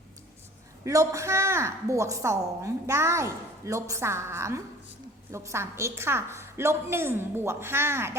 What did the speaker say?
ลบ5บวก2ได้ลบ3ลบ 3x ค่ะ ลบ1บวก5